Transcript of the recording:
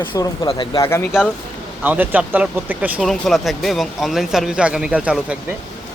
Showroom খোলা থাকবে। আগামীকাল আমাদের চারতলার প্রত্যেকটা শোরুম খোলা থাকবে এবং অনলাইন সার্ভিসও আগামীকাল চালু থাকবে।